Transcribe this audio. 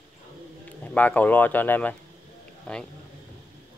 Ba cầu loa cho anh em ơi. Đấy.